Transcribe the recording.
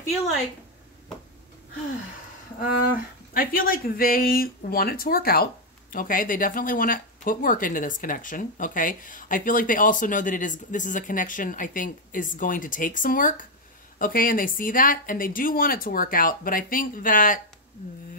Feel like they want it to work out. Okay, they definitely want to put work into this connection. Okay, I feel like they also know that this is a connection I think is going to take some work. Okay, and they see that and they do want it to work out, but I think that